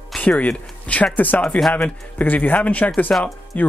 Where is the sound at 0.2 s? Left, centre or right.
Left.